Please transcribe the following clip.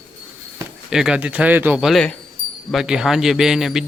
એકાદી થઈ તો ભલે, બાકી સાંજે બે ને.